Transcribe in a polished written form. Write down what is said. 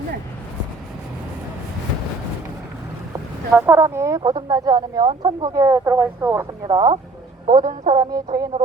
자, 사람이 거듭나지 않으면 천국에 들어갈 수 없습니다. 모든 사람이 죄인으로.